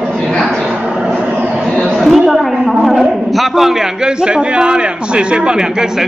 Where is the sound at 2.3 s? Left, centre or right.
Centre.